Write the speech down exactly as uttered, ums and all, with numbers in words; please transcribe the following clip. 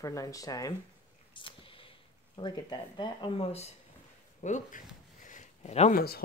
For lunchtime. Look at that. That almost, whoop, it almost.